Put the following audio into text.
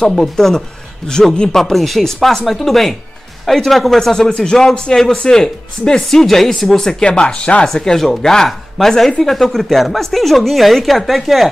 Só botando joguinho para preencher espaço, mas tudo bem. A gente vai conversar sobre esses jogos e aí você decide aí se você quer baixar, se quer jogar, mas aí fica a teu critério. Mas tem joguinho aí que até que